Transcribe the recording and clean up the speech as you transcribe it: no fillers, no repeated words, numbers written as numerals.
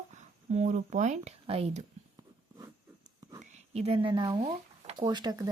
3.5. ಇದನ್ನು ನಾವು ಕೋಷ್ಟಕದಲ್ಲಿ.